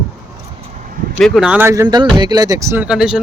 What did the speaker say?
మీకు non accidental vehicle అయితే excellent condition.